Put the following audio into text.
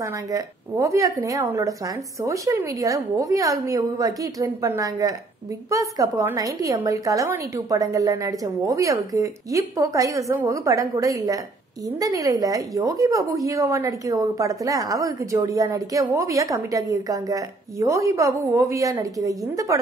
ஆனாங்க. ஓவியாக்குனே அவங்களோட fans social மீடியால ஓவியா ஆர்மியை உருவாக்கி ட்ரெண்ட் பண்ணாங்க. பிக் பாஸ்க்கு அப்புறம் 90 ml, களவாணி 2 படங்கள்ல நடிச்ச ஓவியாவுக்கு இப்போ கைவசம் ஒரு படம் கூட இல்ல. இந்த நிலையில யோகி பாபு ஹீரோவா நடிக்கிற ஒரு படத்துல அவருக்கு ஜோடியா நடிக்க ஓவியா கமிட் ஆகி இருக்காங்க. யோகி பாபு ஓவியா நடிக்கிற இந்த படம்.